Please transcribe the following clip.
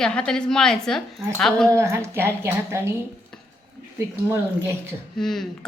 हातानेच मळायचं. असं हलक्या हलक्या हाताने पीठ मळून घ्यायचं.